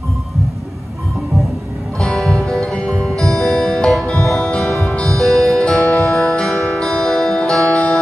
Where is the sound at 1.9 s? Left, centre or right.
Centre.